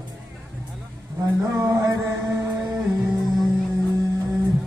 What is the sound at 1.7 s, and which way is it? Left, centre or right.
Music, right.